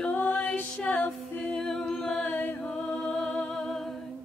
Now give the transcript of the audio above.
Joy shall fill my heart.